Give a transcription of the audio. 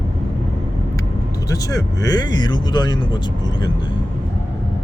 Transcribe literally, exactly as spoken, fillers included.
도대체 왜 이러고 다니는 건지 모르겠네.